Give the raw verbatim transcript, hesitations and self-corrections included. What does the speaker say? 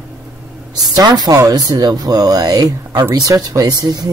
Starfallers to the Relay, our research basically.